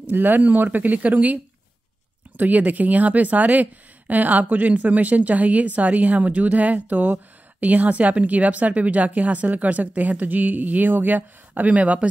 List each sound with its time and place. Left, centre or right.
0.1 s speech: right